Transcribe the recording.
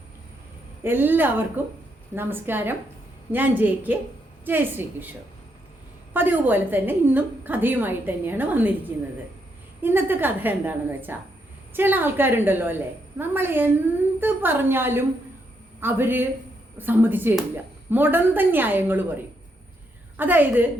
എല്ലാവർക്കും നമസ്കാരം. ഞാൻ JK Jayashree Kishore. പതിവ് പോലെ തന്നെ ഇന്നും കഥയുമായി തന്നെയാണ് വന്നിരിക്കുന്നത്. ഇന്നത്തെ കഥ എന്താണെന്ന് വെച്ചാൽ, ചില ആൾക്കാരുണ്ടല്ലോ അല്ലേ, നമ്മൾ എന്ത് പറഞ്ഞാലും അവർ സമ്മതിച്ചു തരില്ല, മുടന്തൻ ന്യായങ്ങൾ പറയും. അതായത്